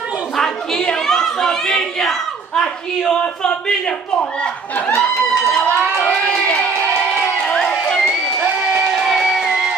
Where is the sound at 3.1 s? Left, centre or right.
Left.